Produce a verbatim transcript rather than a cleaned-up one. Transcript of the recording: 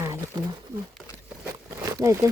อยู่พี่น้องได้แต่